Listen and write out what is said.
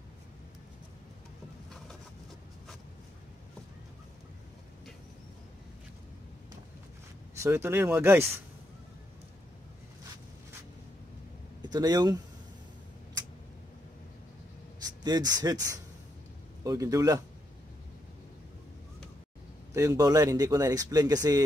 So ito na yun mga guys. Ito na yung stage hitch o gindula. Ito yung bowline, hindi ko na explain kasi.